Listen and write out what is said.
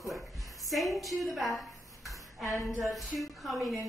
Quick. Same to the back and two coming in.